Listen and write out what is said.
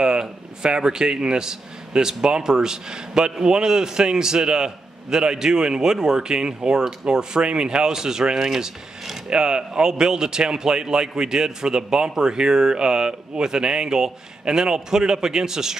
Fabricating this bumpers. But one of the things that I do in woodworking or framing houses or anything is I'll build a template like we did for the bumper here with an angle, and then I'll put it up against a